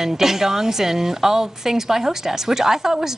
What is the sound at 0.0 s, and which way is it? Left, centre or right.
A woman's voice, centre.